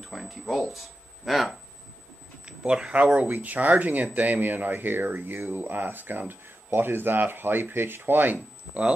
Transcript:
20 volts. Now, but how are we charging it, Damien, I hear you ask, and what is that high-pitched whine? Well,